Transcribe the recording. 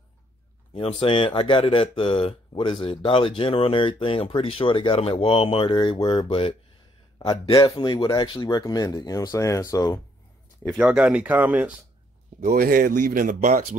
You know what I'm saying? I got it at the, what is it, Dollar General and everything. I'm pretty sure they got them at Walmart everywhere, but I definitely would actually recommend it. You know what I'm saying? So if y'all got any comments, go ahead, leave it in the box.